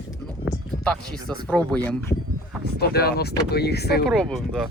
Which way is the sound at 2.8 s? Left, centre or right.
Left.